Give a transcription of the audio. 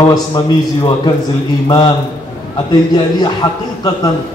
Wasimamizi wa Kanzul Iman, ataijalia hakikatan.